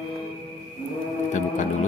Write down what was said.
Kita buka dulu.